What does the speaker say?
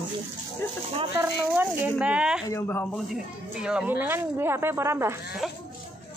Matur nuwun nggih, Mbah. Ayo Mbah omong di film. Jenengan duwe HP apa ora, Mbah?